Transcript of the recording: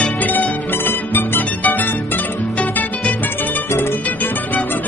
(no speech)